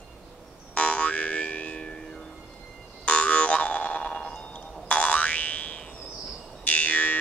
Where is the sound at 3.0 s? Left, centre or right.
Left.